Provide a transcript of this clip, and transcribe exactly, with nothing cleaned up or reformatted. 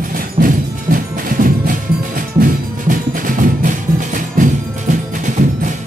(no speech)